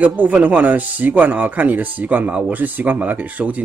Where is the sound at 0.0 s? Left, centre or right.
Right.